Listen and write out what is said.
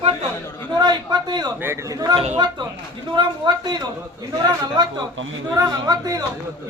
20, 225, 230, 235, 240, 245.